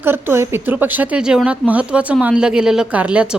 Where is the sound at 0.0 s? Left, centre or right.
Centre.